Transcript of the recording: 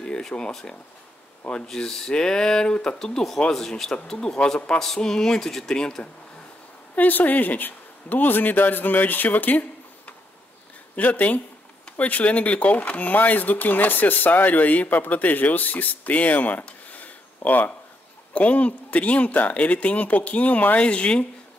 Deixa eu mostrar. Ó, de 0, tá tudo rosa, gente, tá tudo rosa, passou muito de 30. É isso aí, gente. Duas unidades do meu aditivo aqui. Já tem o etileno glicol mais do que o necessário aí para proteger o sistema. Ó, com 30 ele tem um pouquinho mais de